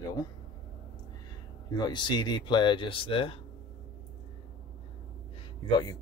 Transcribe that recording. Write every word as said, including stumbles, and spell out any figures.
You've got your C D player just there. You've got your